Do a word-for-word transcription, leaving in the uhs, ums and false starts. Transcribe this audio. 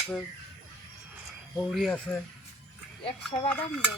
পৌরি আছে। একশো বাদাম।